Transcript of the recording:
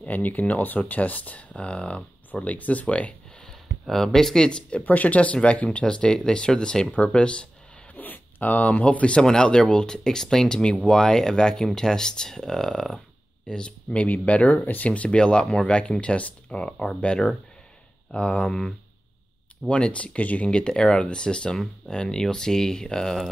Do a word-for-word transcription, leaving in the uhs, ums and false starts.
And you can also test uh, for leaks this way. Uh, basically, it's pressure test and vacuum test. They, they serve the same purpose. Um, hopefully someone out there will t- explain to me why a vacuum test uh, is maybe better. It seems to be a lot more vacuum tests are, are better. Um, one, it's 'cause you can get the air out of the system, and you'll see, uh,